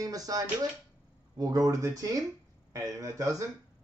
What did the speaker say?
Assigned to it will go to the team. Anything that doesn't,